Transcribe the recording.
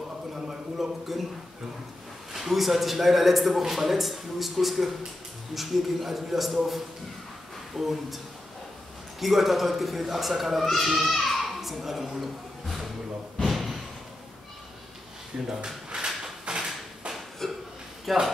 Ab und an mal Urlaub gönnen. Luis hat sich leider letzte Woche verletzt, Luis Kuske, im Spiel gegen Altwiegersdorf. Und Gigold hat heute gefehlt, Aksakal hat gefehlt, sind alle im Urlaub. Im Urlaub. Vielen Dank. Ja.